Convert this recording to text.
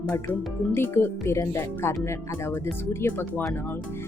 மற்றும் குந்திக்கு பிறந்த கர்ணன், அதாவது சூரிய பகவானால்.